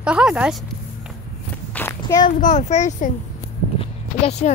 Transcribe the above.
So hi guys. Caleb's going first, and I guess he's gonna.